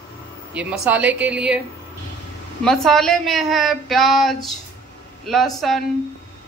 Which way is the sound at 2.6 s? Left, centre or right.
Centre.